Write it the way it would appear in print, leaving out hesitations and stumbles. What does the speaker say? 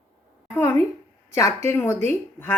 দেখো আমি চারটের মধ্যেই।